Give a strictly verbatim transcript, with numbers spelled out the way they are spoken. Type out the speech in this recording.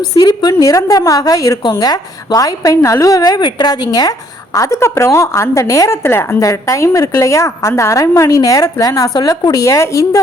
சிரிப்பு நிரந்தரமாக இருக்குங்க. வாய்ப்பை நழுவவே விட்டுறாதீங்க. அதுக்கப்புறம் அந்த நேரத்தில், அந்த டைம் இருக்கு இல்லையா, அந்த அரை மணி நேரத்தில் நான் சொல்லக்கூடிய இந்த